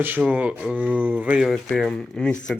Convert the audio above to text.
Хочу виявити місце.